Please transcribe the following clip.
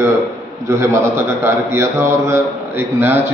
जो है मानवता का कार्य किया था और एक नया।